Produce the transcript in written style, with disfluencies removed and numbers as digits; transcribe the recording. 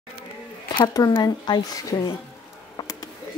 Peppermint ice cream.